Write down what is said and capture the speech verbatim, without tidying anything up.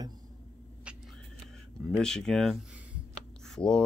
Michigan, Florida.